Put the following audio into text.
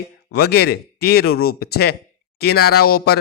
વગેરે તીરરૂપ છે. કિનારાઓ પર.